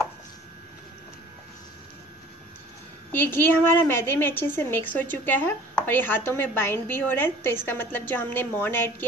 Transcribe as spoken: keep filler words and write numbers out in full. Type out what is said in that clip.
ये घी हमारा मैदे में अच्छे से मिक्स हो चुका है और ये हाथों में बाइंड भी हो रहा है, तो इसका मतलब जो हमने मौन ऐड किया।